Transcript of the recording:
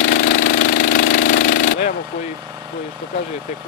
Levo koji što kaže,